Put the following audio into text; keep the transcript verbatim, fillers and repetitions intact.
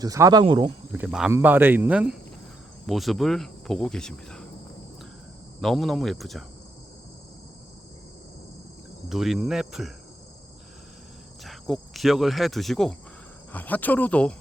사방으로 이렇게 만발해 있는 모습을 보고 계십니다. 너무너무 예쁘죠? 누린내 풀. 자, 꼭 기억을 해 두시고, 아, 화초로도.